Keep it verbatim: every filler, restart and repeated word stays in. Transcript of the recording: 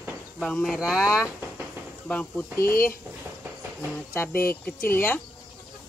Bawang merah, bawang putih, cabai kecil ya.